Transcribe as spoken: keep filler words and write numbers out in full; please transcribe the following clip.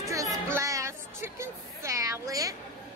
Splash chicken salad.